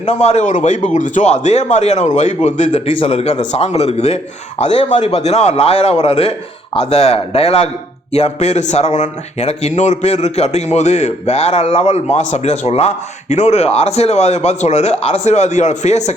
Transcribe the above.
என்ன மாதிரி ஒரு வைப்பு கொடுத்துச்சோ அதே மாதிரியான ஒரு வைப்பு வந்து இந்த டீசரில் இருக்குது, அந்த சாங்கில் இருக்குது. அதே மாதிரி பார்த்தீங்கன்னா லாயராக வராரு. அந்த டயலாக், என் பேர் சரவணன், எனக்கு இன்னொரு பேர் இருக்குது அப்படிங்கும்போது வேற லெவல் மாஸ் அப்படின்னு சொல்லலாம். இன்னொரு அரசியல்வாதியை பார்த்து சொல்றாரு, அரசியல்வாதியோட ஃபேஸை.